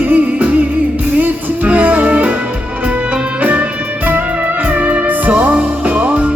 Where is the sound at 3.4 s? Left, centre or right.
Right.